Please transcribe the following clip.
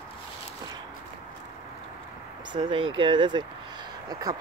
So there you go, there's a couple.